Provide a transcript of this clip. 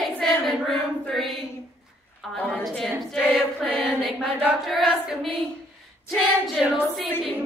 Exam in room 3. On the 10th day of clinic, my doctor asked of me 10 gentle seeping.